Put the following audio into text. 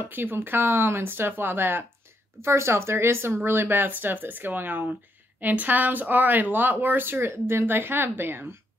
Keep them calm and stuff like that. But first off, there is some really bad stuff that's going on. And times are a lot worse than they have been.